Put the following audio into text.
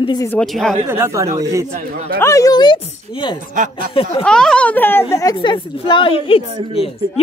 This is what you have. Even that one we eat. Oh, you eat? Yes. Oh, the excess flour you eat? Yes.